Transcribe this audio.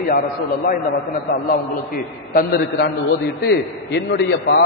யா ரசூலல்லாஹ், இந்த வசனத்தை அல்லாஹ் உங்களுக்கு தந்திருக்கிறான்னு ஓதிட்டு என்னுடைய